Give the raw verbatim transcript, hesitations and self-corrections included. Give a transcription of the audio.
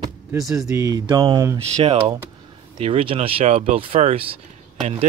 This is the dome shell, the original shell built first, and this.